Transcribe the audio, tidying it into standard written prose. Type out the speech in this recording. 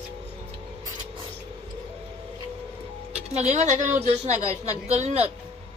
Naging ito noodles na guys. Nagkalnot.